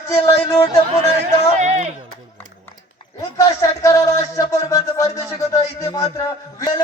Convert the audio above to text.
लूट पुन्हा एकदा. एका षटकाराला 100 रुपयांचं पारितोषिक होतं. इथे मात्र.